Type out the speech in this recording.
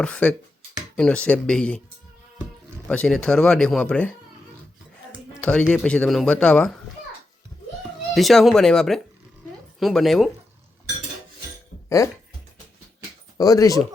Perfect એનો shape બેસી જાય. પછી એને થરવા દે હું આપણે. થરી જાય પછી તમને હું બતાવવા. દિશા, શું બનાવ્યું આપણે? શું બનાવ્યું? હે ઓ દ્રિશુ?